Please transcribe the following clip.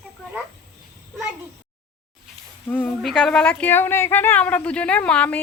বিকালবেলা কেউ নেই এখানে, আমরা দুজনে মা মেয়ে।